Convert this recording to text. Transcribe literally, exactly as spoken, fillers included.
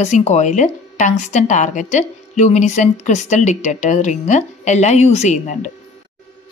Coil, tungsten target, luminescent crystal detector ring എല്ലാം use ചെയ്യുന്നുണ്ട്.